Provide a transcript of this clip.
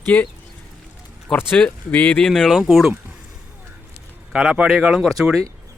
കുറച്ച് വീതിയും നീളവും കൂടും, കാലാപ്പാടിയേക്കാളും കുറച്ചുകൂടി.